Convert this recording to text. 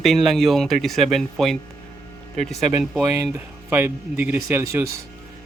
Lang yung 37.5 degrees Celsius.